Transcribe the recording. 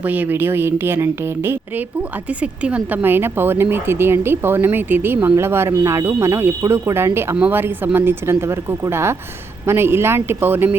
పోయే వీడియో ఏంటి అని అంటే అండి, రేపు అతి శక్తివంతమైన పౌర్ణమి తిథి అండి. పౌర్ణమి తిథి మంగళవారం నాడు మనం ఎప్పుడూ కూడా అండి అమ్మవారికి సంబంధించినంత వరకు కూడా మనం ఇలాంటి పౌర్ణమి